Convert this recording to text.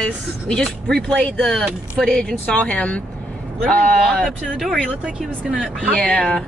We just replayed the footage and saw him literally walk up to the door. He looked like he was gonna hop in.